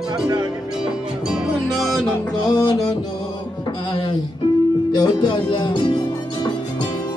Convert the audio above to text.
No, no, no, no, no. Ay, yo, Dada.